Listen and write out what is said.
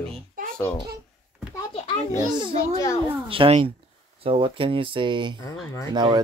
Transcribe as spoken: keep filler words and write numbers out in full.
So Daddy, I'm yes. in the video. Shine. So what can you say Oh my in our